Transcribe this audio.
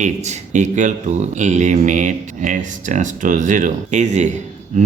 H equal to limit h tends to 0। এই যে।